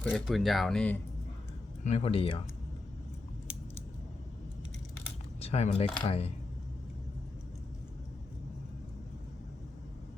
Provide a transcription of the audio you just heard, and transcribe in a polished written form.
คือไอ้ปืนยาวนี่ ไม่พอดีเหรอ ใช่มันเล็กไป